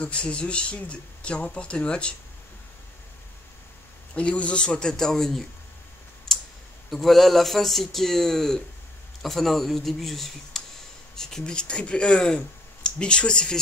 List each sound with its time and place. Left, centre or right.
0.0 s speech: left
4.1 s speech: left; by 5.5 s centre
6.3 s clicking: centre
6.9 s speech: centre